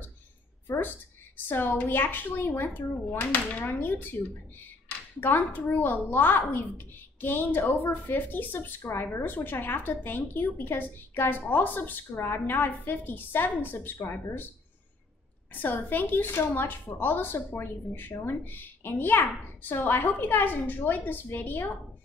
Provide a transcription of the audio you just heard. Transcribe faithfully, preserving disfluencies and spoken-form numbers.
First, so we actually went through one year on YouTube. Gone through a lot. We've gained over fifty subscribers, which I have to thank you because you guys all subscribed. Now I have fifty-seven subscribers. So thank you so much for all the support you've been showing. And yeah, so I hope you guys enjoyed this video.